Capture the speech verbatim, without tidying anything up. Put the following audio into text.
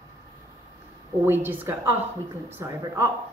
Or we just go, oh, we glimpse over it. Oh,